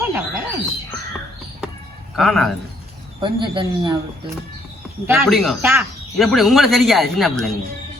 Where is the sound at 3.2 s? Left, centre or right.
Centre.